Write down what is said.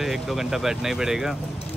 1-2 घंटा बैठना ही पड़ेगा।